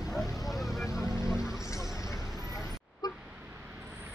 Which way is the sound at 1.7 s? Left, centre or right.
Left.